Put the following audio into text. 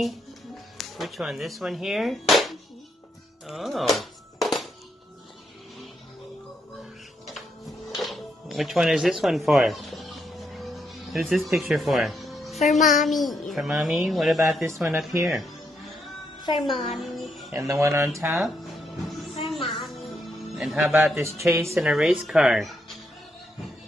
Which one? This one here? Oh. Which one is this one for? Who's this picture for? For Mommy. For Mommy? What about this one up here? For Mommy. And the one on top? For Mommy. And how about this chase in a race car?